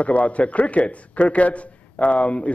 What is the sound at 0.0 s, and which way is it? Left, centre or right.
A man's voice, left.